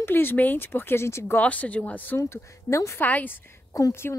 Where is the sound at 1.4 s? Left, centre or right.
Left.